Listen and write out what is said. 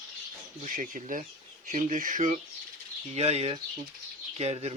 Bu şekilde. Şimdi şu yayı bu gerdirme.